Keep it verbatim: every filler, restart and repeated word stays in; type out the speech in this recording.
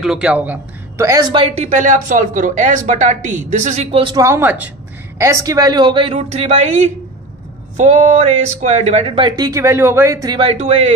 लो क्या होगा। तो S by T पहले आप सॉल्व करो, एस बटा T this is equals to how much, S की वैल्यू हो गई root three by four A square divided by T की वैल्यू हो गई three by two A.